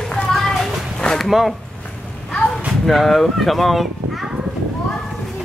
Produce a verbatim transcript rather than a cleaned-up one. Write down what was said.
All right, come on. No, come on.